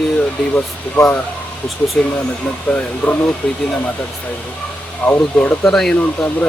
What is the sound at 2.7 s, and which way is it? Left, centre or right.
Speech, left.